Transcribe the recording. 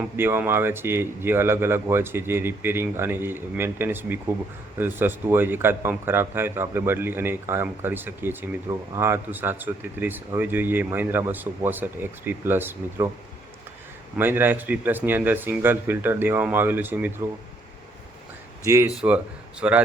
Pump દેવામાં આવે છે, જે અલગ અલગ હોય છે, જે રિપેરિંગ અને મેન્ટેનન્સ બી ખૂબ સસ્તું હોય છે. એકાદ પંપ ખરાબ થાય તો આપણે બદલી અને કામ કરી શકીએ છીએ મિત્રો. આ હતું 733. હવે જોઈએ મહિન્દ્રા 265 એક્સપી પ્લસ મિત્રો. મહિન્દ્રા એક્સપી પ્લસની અંદર સિંગલ ફિલ્ટર દેવામાં આવેલું છે મિત્રો, જે સ્વરાજ.